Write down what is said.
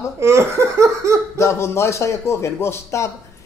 Dava o nó e saía correndo. Gostava.